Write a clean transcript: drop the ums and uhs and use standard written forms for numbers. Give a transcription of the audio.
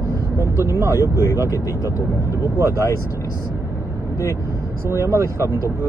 本当にまあよく描けていたと思うので、僕は大好きです。で、その山崎監督